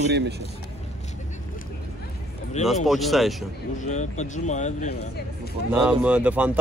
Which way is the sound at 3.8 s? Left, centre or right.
Left.